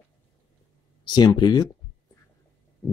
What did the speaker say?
Всем привет!